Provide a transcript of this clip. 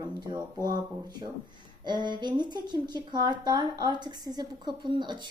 Diyor Boğa burcu. Ve nitekim ki kartlar artık size bu kapının açık.